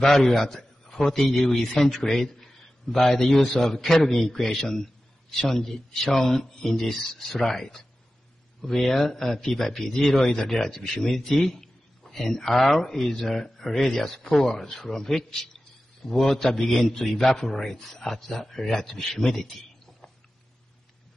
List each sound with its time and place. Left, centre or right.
0.0 s a man's voice: centre
8.6 s a man's voice: centre